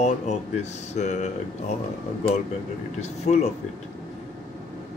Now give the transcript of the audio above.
Of this gallbladder. It is full of it.